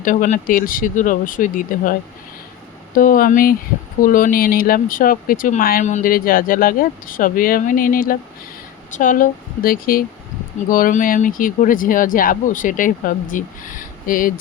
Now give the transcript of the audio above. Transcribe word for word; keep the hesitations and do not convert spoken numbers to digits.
তো ওখানে তেল সিঁদুর অবশ্যই দিতে হয়। তো আমি ফুলও নিয়ে নিলাম, সব কিছু মায়ের মন্দিরে যা যা লাগে সবই আমি নিয়ে নিলাম। চলো দেখি গরমে আমি কী করে যাবো সেটাই ভাবছি। এ।